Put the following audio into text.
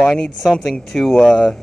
I need something to